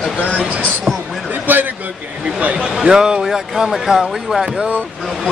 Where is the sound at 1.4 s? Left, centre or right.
Right.